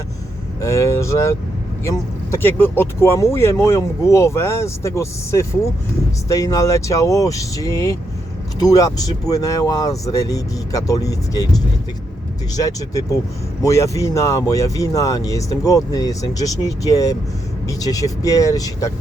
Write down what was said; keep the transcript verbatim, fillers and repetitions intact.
Że ja tak jakby odkłamuję moją głowę z tego syfu, z tej naleciałości, która przypłynęła z religii katolickiej, czyli tych, tych rzeczy typu moja wina, moja wina, nie jestem godny, jestem grzesznikiem, bicie się w pierś i tak.